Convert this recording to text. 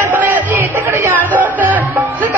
سمیت جی تکڑ یار دوست۔